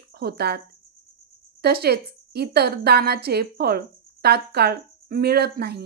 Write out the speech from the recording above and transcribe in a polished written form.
होतात. तसेच इतर दानाचे फळ तात्काळ मिळत नाही.